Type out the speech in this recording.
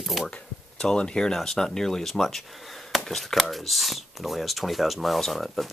Paperwork. It's all in here now. It's not nearly as much because the car is, it only has 20,000 miles on it, but.